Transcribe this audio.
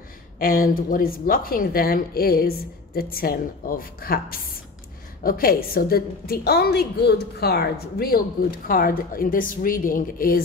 And what is blocking them is the Ten of Cups. Okay, so the only good card, real good card in this reading is